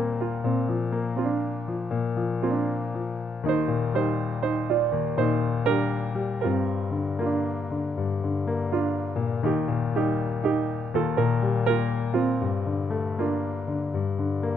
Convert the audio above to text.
(no speech)